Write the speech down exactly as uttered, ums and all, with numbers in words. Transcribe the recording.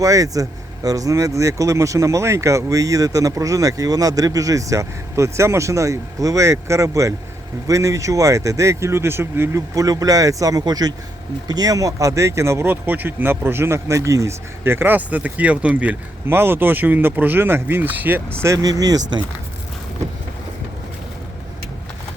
Відчувається, розумієте, як коли машина маленька, ви їдете на пружинах і вона дребіжиться, то ця машина пливе як корабель. Ви не відчуваєте. Деякі люди, що лю- полюбляють, саме хочуть пневмо, а деякі, наоборот, хочуть на пружинах надійність. Якраз це такий автомобіль. Мало того, що він на пружинах, він ще семимісний.